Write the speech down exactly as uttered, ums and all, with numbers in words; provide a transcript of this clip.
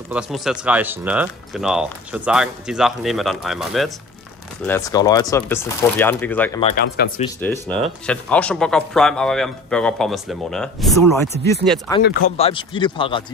Das muss jetzt reichen, ne? Genau. Ich würde sagen, die Sachen nehmen wir dann einmal mit. Let's go, Leute. Ein bisschen Proviant, wie gesagt, immer ganz, ganz wichtig, ne? Ich hätte auch schon Bock auf Prime, aber wir haben Burger Pommes Limo, ne? So, Leute, wir sind jetzt angekommen beim Spieleparadies.